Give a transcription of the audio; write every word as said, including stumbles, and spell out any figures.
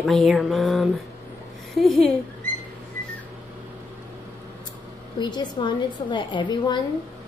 My hair, Mom. We just wanted to let everyone